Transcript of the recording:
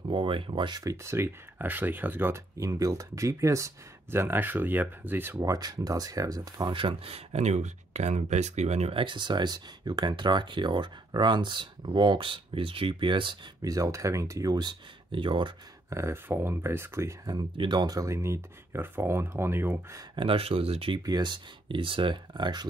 Huawei Watch Fit 3 actually has got inbuilt GPS, then actually, yep, this watch does have that function, and you can basically, when you exercise, you can track your runs, walks with GPS without having to use your phone basically, and you don't really need your phone on you. And actually the GPS is actually